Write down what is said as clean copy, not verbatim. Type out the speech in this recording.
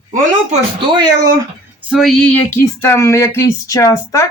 Воно постояло свої якісь там якийсь час, так?